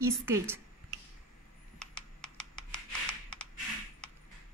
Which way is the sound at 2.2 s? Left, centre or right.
Centre.